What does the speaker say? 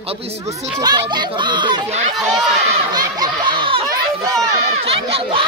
अब इस गुस्से को काबू करने का इख्तियार खाली सरकार के हाथ में है। अगर सरकार चाहे तो।